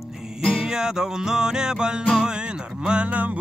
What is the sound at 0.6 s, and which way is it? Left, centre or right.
Music, centre.